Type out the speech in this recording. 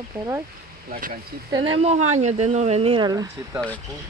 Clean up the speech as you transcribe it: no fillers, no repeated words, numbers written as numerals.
Pero hoy la canchita. Tenemos años de no venir a la canchita de fútbol.